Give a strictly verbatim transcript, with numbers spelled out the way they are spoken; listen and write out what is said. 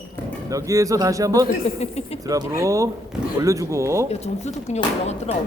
여기에서 다시 한번 drop으로 올려주고. 야, 점수도 그냥 올라가더라.